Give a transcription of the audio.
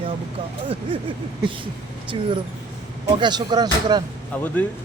ചീറും. Okay, ശുക്രാൻ ശുക്രാൻ. അപ്പോൾ ഇത്.